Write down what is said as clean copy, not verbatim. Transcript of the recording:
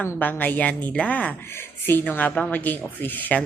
Ang bangayan nila. Sino nga ba maging official?